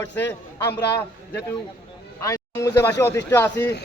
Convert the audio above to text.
আমরা যেহেতু আইন অতিষ্ঠ আছি।